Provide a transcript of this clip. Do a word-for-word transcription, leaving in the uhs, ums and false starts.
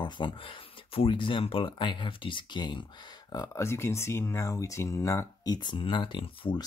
Smartphone. For example, I have this game. Uh, as you can see now, it's in not it's not in full.